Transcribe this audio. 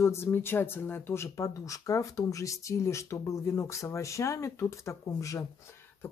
Вот замечательная тоже подушка в том же стиле, что был венок с овощами. Тут в таком же.